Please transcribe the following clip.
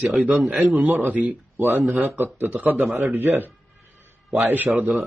أيضا علم المرأة وأنها قد تتقدم على الرجال. وعائشة رضي